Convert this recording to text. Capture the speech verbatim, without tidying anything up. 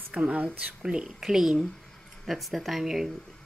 Come out clean. That's the time you're.